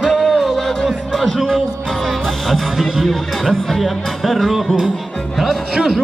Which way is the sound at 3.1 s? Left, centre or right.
Centre.